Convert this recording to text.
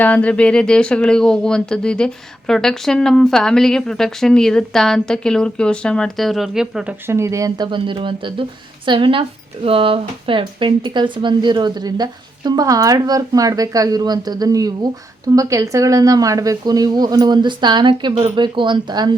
ಅಂದರೆ ಬೇರೆ ದೇಶಗಳಿಗೆ ಹೋಗುವಂಥದ್ದು ಇದೆ. ಪ್ರೊಟೆಕ್ಷನ್, ನಮ್ಮ ಫ್ಯಾಮಿಲಿಗೆ ಪ್ರೊಟೆಕ್ಷನ್ ಇರುತ್ತಾ ಅಂತ ಕೆಲವ್ರಿಗೆ ಯೋಚನೆ ಮಾಡ್ತಾ ಇರೋರಿಗೆ ಪ್ರೊಟೆಕ್ಷನ್ ಇದೆ ಅಂತ ಬಂದಿರುವಂಥದ್ದು. Seven of pentacles ಬಂದಿರೋದ್ರಿಂದ ತುಂಬ ಹಾರ್ಡ್ ವರ್ಕ್ ಮಾಡಬೇಕಾಗಿರುವಂಥದ್ದು. ನೀವು ತುಂಬ ಕೆಲಸಗಳನ್ನು ಮಾಡಬೇಕು. ನೀವು ಒಂದು ಸ್ಥಾನಕ್ಕೆ ಬರಬೇಕು ಅಂತ.